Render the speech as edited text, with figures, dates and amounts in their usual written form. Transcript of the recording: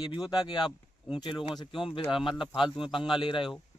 ये भी होता है कि आप ऊंचे लोगों से क्यों मतलब फालतू में पंगा ले रहे हो।